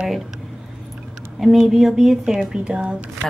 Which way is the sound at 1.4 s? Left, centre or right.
Centre.